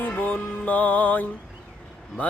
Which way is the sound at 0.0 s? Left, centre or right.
Left.